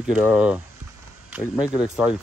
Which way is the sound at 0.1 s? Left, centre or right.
Centre.